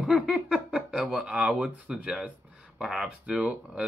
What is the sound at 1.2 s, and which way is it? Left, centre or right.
Speech, centre.